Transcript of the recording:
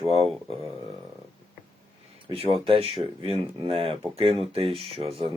Відчував те, що він не покинутий, що за